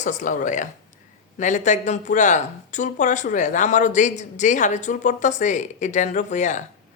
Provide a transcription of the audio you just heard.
লাউরয়া, নাইলে তো একদম পুরা চুল পড়া শুরু হয়ে যায়। আমারও যেই যেই হারে চুল পড়তাছে এই ড্যান্ড্রফ হইয়া।